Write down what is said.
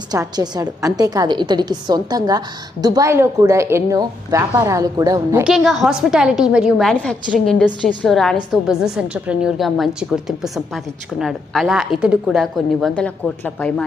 Start చేశాడు. అంతేకాదు, ఇతడికి సొంతంగా దుబాయ్లో కూడా ఎన్నో వ్యాపారాలు కూడా ఉన్నాయి. ముఖ్యంగా హాస్పిటాలిటీ మరియు మ్యానుఫ్యాక్చరింగ్ ఇండస్ట్రీస్లో రాణిస్తూ బిజినెస్ ఎంటర్ప్రెన్యూర్గా మంచి గుర్తింపు సంపాదించుకున్నాడు. అలా ఇతడు కూడా కొన్ని వందల కోట్ల పైమానం.